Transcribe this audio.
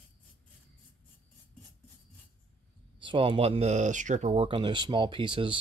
So while I'm letting the stripper work on those small pieces,